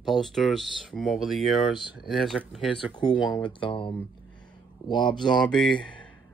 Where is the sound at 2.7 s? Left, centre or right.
Centre.